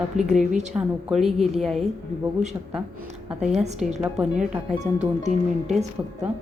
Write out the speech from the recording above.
आपली ग्रेव्ही छान उकळली गेली आहे, तुम्ही बघू शकता. आता या स्टेजला पनीर टाकायचं आणि 2-3 मिनटेच फक्त.